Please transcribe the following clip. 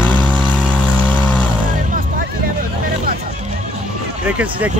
Cred că se cu.